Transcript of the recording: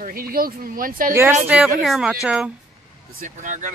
He'd go from one side of the couch. You gotta stay over here, Macho. The St. Bernard got.